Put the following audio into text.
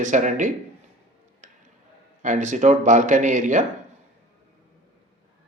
చేశారండి. And sitout balcony area.